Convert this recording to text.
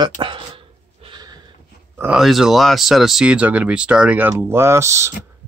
These are the last set of seeds I'm going to be starting unless